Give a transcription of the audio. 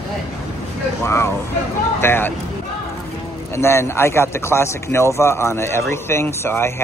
Wow, that. And then I got the classic Nova on everything, so I